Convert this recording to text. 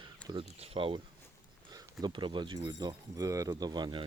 Które tu trwały, doprowadziły do wyerodowania.